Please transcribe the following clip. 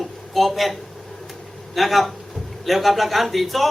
กอเพชร นะครับ แล้วกับประการที่สอง